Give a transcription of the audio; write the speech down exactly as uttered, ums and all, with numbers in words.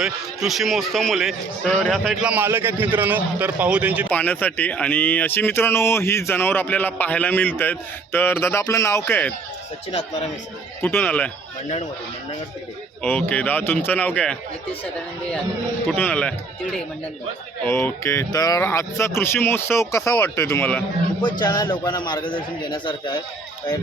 कृषी महोत्सवमुळे. तर ह्या साईडला मालक आहेत मित्रांनो, तर पाहू त्यांची पाहण्यासाठी. आणि अशी मित्रांनो ही जनावर आपल्याला पाहायला मिळत आहेत. तर दादा, आपलं नाव काय आहे? सचिन आत्माराम मिश्रा. कुठून आलाय? मंडणमध्ये, मंडणगड तिडे. ओके. दादा, तुमचं नाव काय आहे? नितेश सदानंद यादव. कुठून आलाय? तिडे, मंडणगड. ओके. तर आजचा कृषी महोत्सव कसा वाटतोय तुम्हाला? खूपच छान आहे. लोकांना मार्गदर्शन घेण्यासारखं आहे. काही.